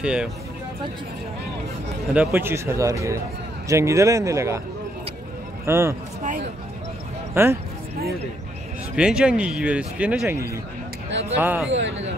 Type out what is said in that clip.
دا 25,000 کې جنګیدلی دی لګا۔ ها ها، سپین جنګیږي، ویلې سپین نه جنګیږي۔ ها۔